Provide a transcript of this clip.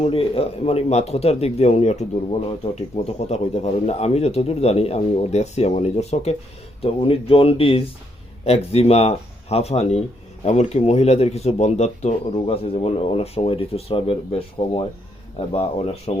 মানে মাত কথার দিক দিয়ে উনি একটু দুর্বল, হয়তো ঠিক মতো কথা কইতে পারেন না। আমি যতদূর জানি, আমি ও দেখছি আমার নিজের চোখে, তো উনি জন্ডিস, একজিমা, হাঁফানি, এমনকি মহিলাদের কিছু বন্ধ্যাত্ব রোগ আছে, যেমন অনেক সময় ঋতুস্রাবের বেশ কম হয় বা অনেক সময়।